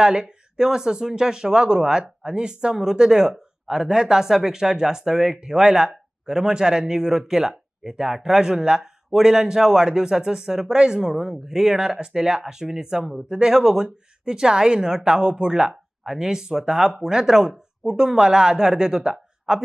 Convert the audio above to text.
आले तेव्हा ससूनच्या शवागृहात अनिसचा मृतदेह अर्ध्या तासापेक्षा जास्त वेळ ठेवायला कर्मचाऱ्यांनी विरोध केला. येत्या 18 जूनला वडिलांच्या वाढदिवसाचं सरप्राईज म्हणून घरी येणार असलेल्या अश्विनीचा मृतदेह बघून तिच्या आईनं टाहो फोडला. अनिस स्वतः पुण्यात राहून कुटुंबाला आधार देत होता.